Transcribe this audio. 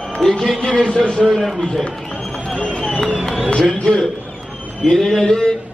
İkinci bir söz söylenmeyecek. Çünkü birileri